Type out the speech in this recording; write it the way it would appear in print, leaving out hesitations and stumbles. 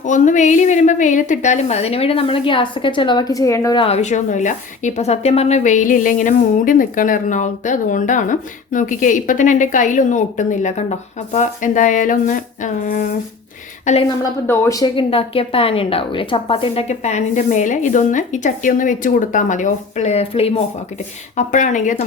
ഒന്ന് വെയിൽ വരുമ്പോൾ വെയിലത്തിട്ടാലും മതി. അതിന് വേണ്ടി നമ്മൾ ഗ്യാസൊക്കെ ചിലവാക്കി ചെയ്യേണ്ട ഒരു ആവശ്യമൊന്നുമില്ല. ഇപ്പം സത്യം പറഞ്ഞാൽ വെയിലില്ല, ഇങ്ങനെ മൂടി നിൽക്കണം എറണാകുളത്ത്. അതുകൊണ്ടാണ്. നോക്കിക്കേ, ഇപ്പം തന്നെ എന്റെ കയ്യിലൊന്നും ഒട്ടുന്നില്ല കണ്ടോ. അപ്പോൾ എന്തായാലും ഒന്ന് അല്ലെങ്കിൽ നമ്മളപ്പോൾ ദോശയൊക്കെ ഉണ്ടാക്കിയ പാൻ ഉണ്ടാവില്ലേ, ചപ്പാത്തി ഉണ്ടാക്കിയ പാനിന്റെ മേലെ ഇതൊന്ന് ഈ ചട്ടി ഒന്ന് വെച്ച് കൊടുത്താൽ മതി, ഫ്ലെയിം ഓഫ് ആക്കിയിട്ട്. അപ്പോഴാണെങ്കിൽ.